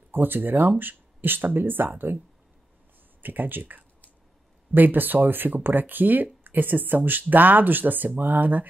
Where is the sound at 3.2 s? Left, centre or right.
Right.